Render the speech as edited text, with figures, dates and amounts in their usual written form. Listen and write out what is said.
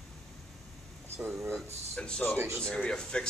So it's And so this is gonna be a fixed.